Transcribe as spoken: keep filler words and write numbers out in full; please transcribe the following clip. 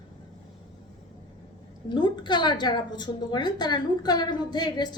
Nude colour যারা পছন্দ করেন, তারা নুড কালারের মধ্যে এই ড্রেসটা।